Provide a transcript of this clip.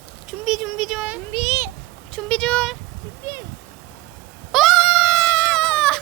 준비, 준비 중. 준비. 준비 중. 준비. 오!